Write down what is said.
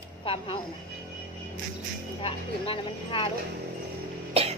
ฟาร์มเฮาส์นะ มันทาตื่นมาแล้วมันทาโลด